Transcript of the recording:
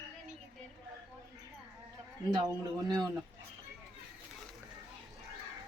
இந்த அவங்களுக்கு ஒன்றே ஒன்று.